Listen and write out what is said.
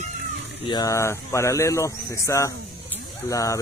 Y a paralelo está la